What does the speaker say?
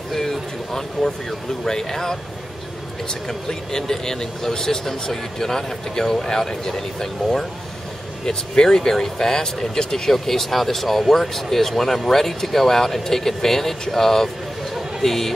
To Encore for your Blu-ray out. It's a complete end-to-end enclosed system, so you do not have to go out and get anything more. It's very, very fast, and just to showcase how this all works is when I'm ready to go out and take advantage of the